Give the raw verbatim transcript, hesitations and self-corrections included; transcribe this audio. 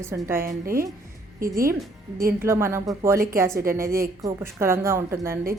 ఉంటాయండి. ఇది దీంట్లో మనం ఫోలిక్ యాసిడ్ అనేది ఎక్కువ పుష్కలంగా ఉంటుందండి.